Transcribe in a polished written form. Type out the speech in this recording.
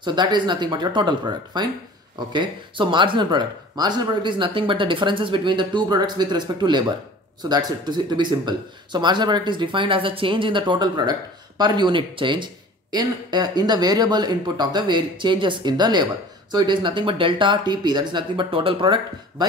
So that is nothing but your total product. Fine. Okay. So marginal product. Marginal product is nothing but the differences between the two products with respect to labor. So that's it, to be simple. So marginal product is defined as a change in the total product per unit change in the variable input of the changes in the labor. So it is nothing but delta TP, that is nothing but total product by